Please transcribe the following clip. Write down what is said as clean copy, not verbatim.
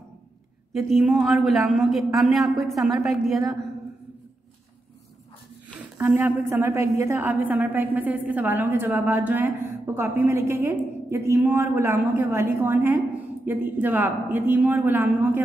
यतीमों और ग़ुलामों के, हमने आपको एक समर पैक दिया था, आप ये समर पैक में से इसके सवालों के जवाब जो हैं वो कॉपी में लिखेंगे। यतीमों और ग़ुलामों के वाली कौन है? जवाब, यतीमों और ग़ुलामों के।